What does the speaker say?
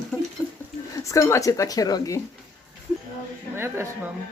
Skąd macie takie rogi? No ja też mam.